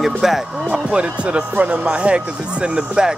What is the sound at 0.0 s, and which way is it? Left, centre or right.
Speech, centre.